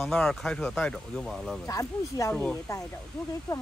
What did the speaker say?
往那儿开车带走就完了呗。咱不需要你带走，就给装。